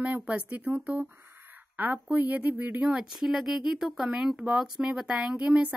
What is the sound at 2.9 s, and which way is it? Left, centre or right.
Speech, centre.